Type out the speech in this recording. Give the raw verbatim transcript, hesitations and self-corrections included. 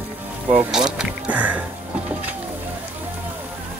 Both of them.